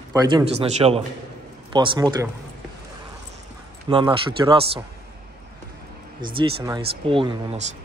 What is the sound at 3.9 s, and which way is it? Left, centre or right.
Speech, centre.